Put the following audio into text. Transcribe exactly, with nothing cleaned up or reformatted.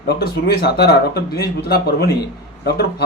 Doctor Surve Satara, doctor Dinesh Bhutada Parbhani, doctor.